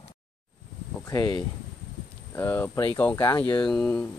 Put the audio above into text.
OK ព្រៃកោងកាងយើង។